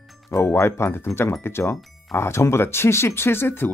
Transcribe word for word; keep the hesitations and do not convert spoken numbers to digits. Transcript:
어, 와이프한테 등짝 맞겠죠? 아, 전부 다 칠십칠 세트.